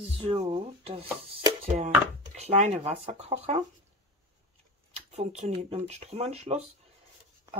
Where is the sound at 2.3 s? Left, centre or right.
Right.